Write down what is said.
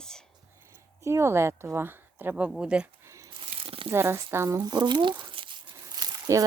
Фіолетова. Треба буде, зараз стану порву.